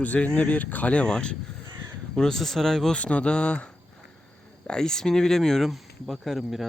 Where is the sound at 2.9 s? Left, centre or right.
Left.